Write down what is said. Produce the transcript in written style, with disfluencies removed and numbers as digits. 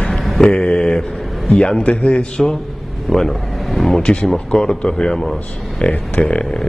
Y antes de eso, bueno, muchísimos cortos, digamos.